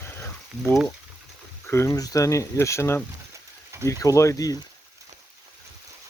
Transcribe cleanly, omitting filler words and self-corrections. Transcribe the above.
Bu köyümüzde hani yaşanan ilk olay değil.